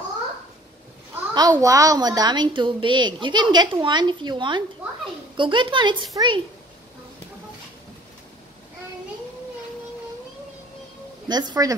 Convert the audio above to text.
Oh wow, madaming tubig. You can get one if you want. Why? Go get one, it's free. That's for the